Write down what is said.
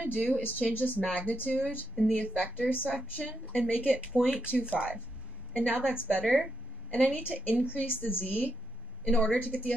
To do is change this magnitude in the effector section and make it 0.25. And now that's better. And I need to increase the Z in order to get the